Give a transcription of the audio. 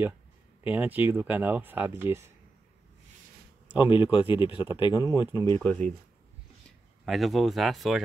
Quem é antigo do canal sabe disso. Olha o milho cozido aí, pessoal. Tá pegando muito no milho cozido. Mas eu vou usar a soja.